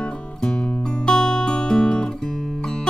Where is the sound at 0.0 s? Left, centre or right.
Centre.